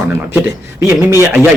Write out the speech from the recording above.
နိုင်မှာဖြစ်တယ်။ပြီးရင်မိမိရဲ့အရိုက်